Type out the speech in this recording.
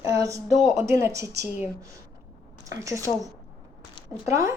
До 11 часов утра.